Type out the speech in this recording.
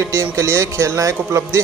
Team के लिए खेलना एक उपलब्धि।